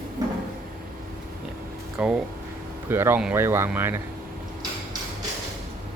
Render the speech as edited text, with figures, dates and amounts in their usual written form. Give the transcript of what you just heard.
เนี่ยเขาเผื่อร่องไว้วางไม้นะ